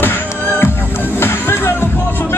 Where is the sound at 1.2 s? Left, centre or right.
Left.